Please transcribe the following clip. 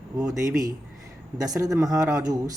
ఓ దేవి, దశరథ మహారాజు.